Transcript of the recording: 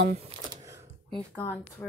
We've gone through.